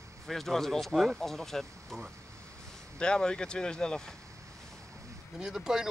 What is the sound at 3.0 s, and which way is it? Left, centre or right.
Speech, centre.